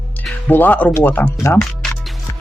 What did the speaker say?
Була робота. Да?